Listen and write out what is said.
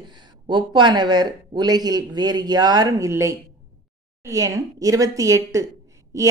ஒப்பானவர் உலகில் வேறு யாரும் இல்லை. எண் 28.